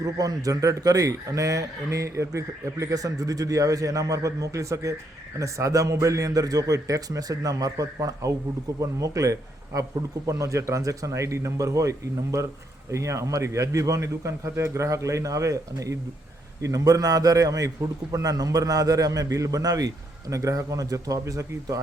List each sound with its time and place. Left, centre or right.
0.0 s a man's voice: right
18.1 s a man's voice: right
20.3 s a man's voice: right